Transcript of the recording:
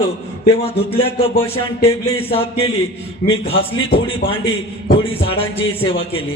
तेव्हा धुतल्या कपबशान टेबलेही साफ केली. मी घासली थोडी भांडी, थोडी झाडांची सेवा केली.